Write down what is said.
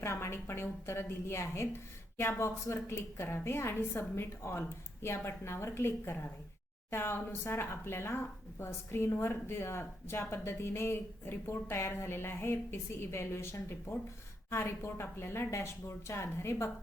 प्रामाणिकपणे उत्तरं दिली आहेत या बॉक्सवर क्लिक करावे आणि सबमिट ऑल या बटनावर क्लिक करावे. त्यानुसार आपल्याला स्क्रीनवर ज्या पद्धतीने रिपोर्ट तयार झालेला आहे, FPC evaluation report, हा रिपोर्ट आपल्याला डॅशबोर्डच्या आधारे बघता.